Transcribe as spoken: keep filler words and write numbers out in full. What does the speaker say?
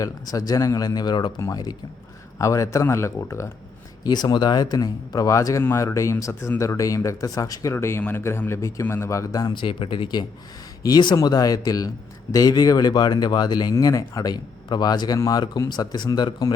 സജ്ജനങ്ങൾ എന്നിവരോടൊപ്പമായിരിക്കും. അവർ എത്ര നല്ല കൂട്ടുകാർ! ഈ സമുദായത്തിന് പ്രവാചകന്മാരുടെയും സത്യസന്ധരുടെയും രക്തസാക്ഷികളുടെയും അനുഗ്രഹം ലഭിക്കുമെന്ന് വാഗ്ദാനം ചെയ്യപ്പെട്ടിരിക്കെ ഈ സമുദായത്തിൽ ദൈവിക വെളിപാടിന്റെ വാതിൽ എങ്ങനെ അടയും? പ്രവാചകന്മാർക്കും സത്യസന്ധർക്കും.